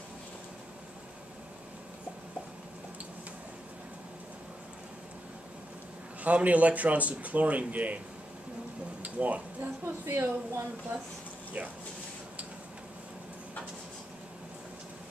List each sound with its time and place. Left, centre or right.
6.2 s speech: right
9.0 s a sound: right
9.6 s speech: right